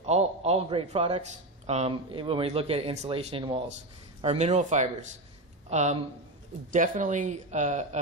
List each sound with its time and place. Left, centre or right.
0.4 s a man's voice: right